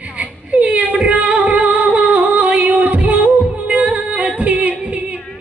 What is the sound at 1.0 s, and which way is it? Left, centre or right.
Music, right.